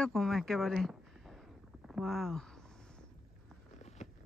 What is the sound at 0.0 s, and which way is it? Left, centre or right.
Speech, centre.